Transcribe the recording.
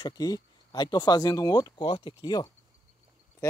Aqui. Aí tô fazendo um outro corte aqui, ó.